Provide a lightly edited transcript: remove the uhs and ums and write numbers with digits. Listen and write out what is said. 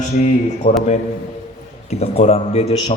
কোরআন, কিন্তু কোরআন দিয়ে যে।